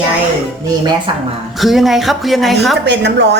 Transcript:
ไงนี่แม่สั่งมา คือยังไงครับคือยังไงครับ อันนี้จะเป็นน้ำร้อน